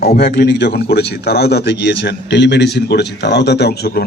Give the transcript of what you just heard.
অভয়া clinic যখন করেছি তারাও তাতে গিয়েছেন, টেলিমেডিসিন করেছি তারাও তাতে অংশগ্রহণ।